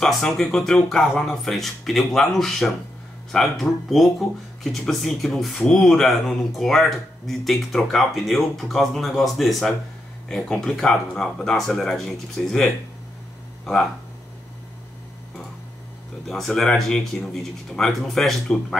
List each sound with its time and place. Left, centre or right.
0.0 s speech: centre
16.3 s speech: centre